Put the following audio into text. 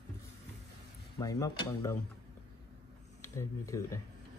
Máy móc bằng đồng. Đây mình thử đây.